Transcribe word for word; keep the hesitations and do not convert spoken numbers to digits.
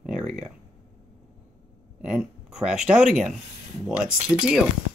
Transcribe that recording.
There we go. And crashed out again. What's the deal?